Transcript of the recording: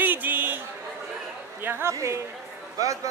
जी यहाँ पे। बस।